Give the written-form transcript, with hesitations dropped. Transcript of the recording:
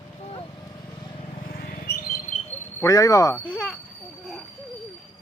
পড়ে যাবি বাবা।